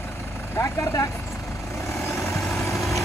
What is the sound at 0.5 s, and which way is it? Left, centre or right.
Speech, left.